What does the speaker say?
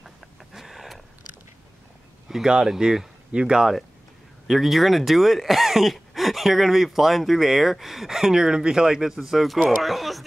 You got it, dude. You got it. You're going to do it. You're going to be flying through the air, and you're going to be like, this is so cool.